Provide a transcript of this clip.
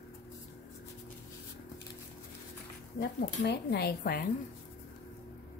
Gấp 1 mét này khoảng.